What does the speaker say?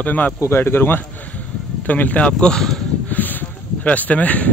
पे मैं आपको गाइड करूँगा। तो मिलते हैं आपको रास्ते में।